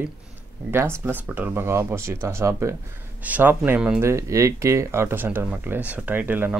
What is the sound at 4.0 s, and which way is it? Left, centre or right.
Speech, right.